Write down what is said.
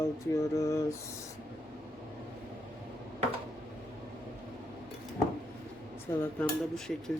Boşaltıyoruz. Salatam da bu şekilde.